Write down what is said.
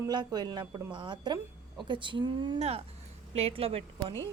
తిరుమలకి వెళ్ళినప్పుడు మాత్రం ఒక చిన్న ప్లేట్లో పెట్టుకొని.